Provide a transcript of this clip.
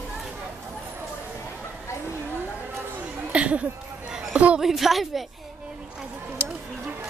O homem vai ver. A gente vê o vídeo.